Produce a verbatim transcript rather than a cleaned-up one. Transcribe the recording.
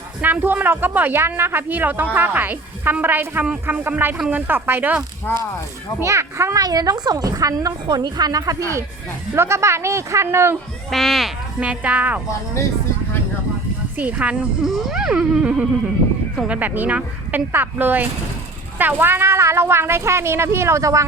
น้ำท่วมเราก็บ่ยั่นนะคะ พี่เราต้องค้าขายทำอะไรทำทำกำไรทำเงินต่อไปเด้อ ใช่ครับผม เนี่ยข้างในเนี่ยต้องส่งอีกคันต้องขนอีกคันนะคะพี่รถกระบะนี่อีกคันหนึ่งแม่แม่เจ้า วันนี้สี่คันครับ สี่คันอืมส่งกันแบบนี้เนาะเป็นตับเลย แต่ว่าหน้าร้านเราวางได้แค่นี้นะพี่เราจะวาง